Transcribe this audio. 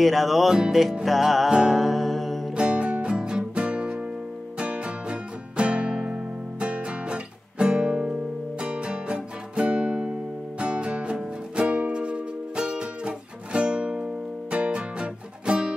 Dónde estar.